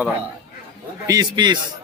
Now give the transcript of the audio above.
Piece piece.